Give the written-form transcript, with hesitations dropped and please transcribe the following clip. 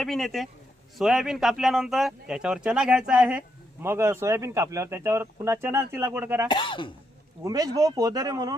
Soybean येते. Soybean कापल्यानंतर त्याच्यावर चना घ्यायचा आहे. मग सोयाबीन कापल्यावर त्याच्यावर पुन्हा चणाची लागवड करा. उमेश भाऊ पोदरे म्हणून.